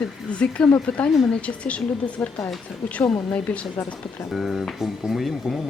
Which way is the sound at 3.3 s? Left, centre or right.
Left.